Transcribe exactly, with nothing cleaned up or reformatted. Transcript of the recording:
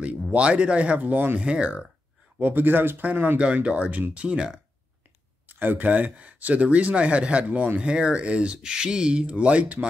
Why did I have long hair? Well, because I was planning on going to Argentina. Okay, so the reason I had had long hair is she liked my